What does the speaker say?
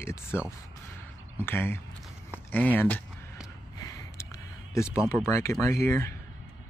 Itself. Okay, and this bumper bracket right here.